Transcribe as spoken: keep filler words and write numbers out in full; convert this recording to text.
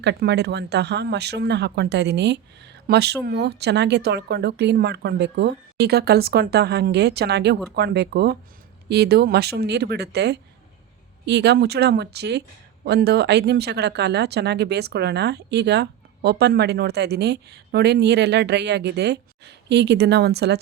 Cut ಮಾಡಿರುವಂತಹ ಮಶ್ರೂಮ್ನ ಹಾಕ್ಕೊಳ್ತಾ ಇದ್ದೀನಿ. ಮಶ್ರೂಮು ಚೆನ್ನಾಗಿ ತೊಳ್ಕೊಂಡು ಕ್ಲೀನ್ ಮಾಡ್ಕೊಳ್ಬೇಕು. ಈಗ ಕಲಿಸ್ಕೊಳ್ತಾ ಹಾಗೆ ಚೆನ್ನಾಗಿ ಹುರ್ಕೊಳ್ಬೇಕು. ಇದು ಮಶ್ರೂಮ್ ನೀರು ಬಿಡುತ್ತೆ. ಈಗ ಮುಚ್ಚಳ ಮುಚ್ಚಿ ಒಂದು ಐದು ನಿಮಿಷಗಳ ಕಾಲ ಚೆನ್ನಾಗಿ ಬೇಯಿಸ್ಕೊಳ್ಳೋಣ. ಈಗ ಓಪನ್ ಮಾಡಿ ನೋಡ್ತಾ ಇದ್ದೀನಿ. ನೋಡಿ, ನೀರೆಲ್ಲ ಡ್ರೈ ಆಗಿದೆ. ಈಗ ಇದನ್ನು ಒಂದು ಸಲ.